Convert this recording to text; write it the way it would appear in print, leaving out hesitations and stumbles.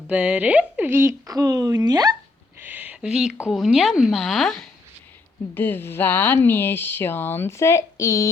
Dobry, Wikunia. Wikunia ma 2 miesiące i